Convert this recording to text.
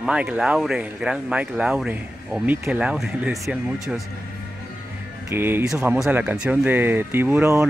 Mike Laure, el gran Mike Laure, o Mike Laure, le decían muchos, que hizo famosa la canción de Tiburón.